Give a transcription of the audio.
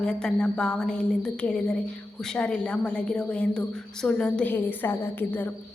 ತನ್ನ ಭಾವನೆ ಎಲ್ಲೆಂದು ಕೇಳಿದರೆ ಹುಷಾರಿಲ್ಲ ಮಲಗಿರುವೆ ಎಂದು ಸುಳ್ಳೊಂದು ಹೇಳಿ ಸಾಗಾಕಿದ್ದರು.